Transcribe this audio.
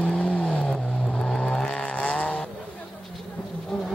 (no speech)